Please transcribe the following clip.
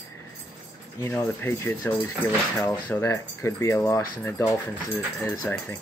You know, the Patriots always give us hell, so that could be a loss, and the Dolphins is, I think,